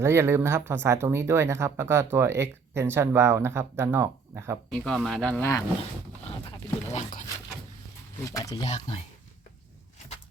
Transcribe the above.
แล้วอย่าลืมนะครับถอดสายตรงนี้ด้วยนะครับ แล้วก็ตัว expansion valve นะครับ ด้านนอกนะครับ นี่ก็มาด้านล่าง พาไปดูด้านล่างก่อน รูปอาจจะยากหน่อย